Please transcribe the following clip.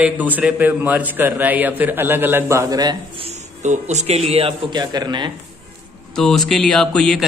एक दूसरे पे मर्ज कर रहा है या फिर अलग अलग भाग रहा है, तो उसके लिए आपको क्या करना है, तो उसके लिए आपको ये